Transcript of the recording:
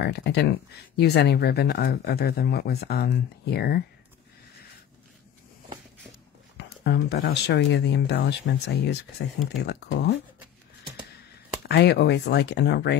I didn't use any ribbon other than what was on here. But I'll show you the embellishments I use because I think they look cool. I always like an array.